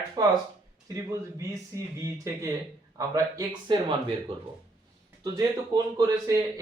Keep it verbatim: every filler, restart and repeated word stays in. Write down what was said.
First ত্রিভুজ BCD থেকে আমরা এক্স এর মান বের করব। তো যেহেতু কোণ করেছে।